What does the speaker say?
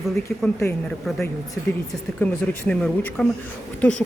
Великі контейнери продаються. Дивіться, з такими зручними ручками. Хто